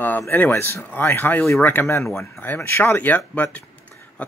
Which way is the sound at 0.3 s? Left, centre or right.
Left.